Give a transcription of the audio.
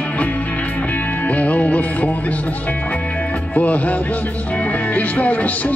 Well, the formula for heaven is very simple.